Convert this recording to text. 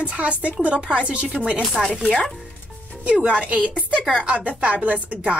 Fantastic little prizes you can win inside of here. You got a sticker of the fabulous Guy.